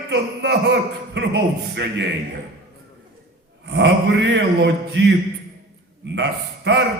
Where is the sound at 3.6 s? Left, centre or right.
Right.